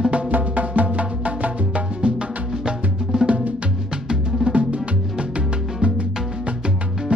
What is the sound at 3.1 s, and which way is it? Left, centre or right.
Music, right.